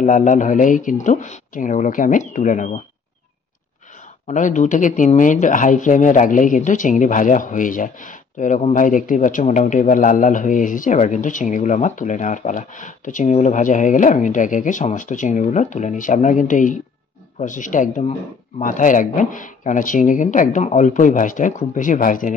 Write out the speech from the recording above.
লাল লাল হলেই কিন্তু চিংড়িগুলোকে আমি তুলে নেব। মোটামুটি 2 থেকে 3 মিনিট হাই ফ্লেমে রাখলেই কিন্তু চিংড়ি ভাজা হয়ে যায়। তো এরকম ভাই দেখতেই পাচ্ছ মোটামুটি এবার লাল লাল হয়ে এসেছে। এবার কিন্তু চিংড়িগুলো আমার তুলে নেওয়ার পালা। তো চিংড়িগুলো ভাজা হয়ে গেলে আমি কিন্তু একে একে সমস্ত চিংড়িগুলো তুলে নিচ্ছি। আপনারা কিন্তু এই প্রসেসটা একদম মাথায় রাখবেন, কেননা চিংড়ি কিন্তু একদম অল্পই ভাজতে হয়, খুব বেশি ভাজতে নেই।